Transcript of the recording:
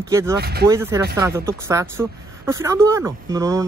Brinquedos, as coisas relacionadas ao Tokusatsu no final do ano, no